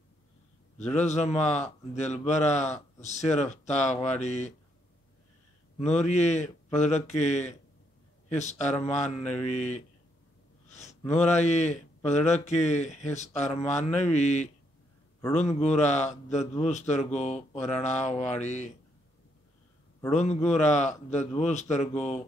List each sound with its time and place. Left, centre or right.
1.0 s a man's voice: left
5.8 s a man's voice: left
10.7 s a sound: left
11.2 s a man's voice: left
17.6 s mantra: centre
17.8 s a man's voice: left
18.1 s speech: centre
18.4 s a man's voice: left
20.1 s a man's voice: left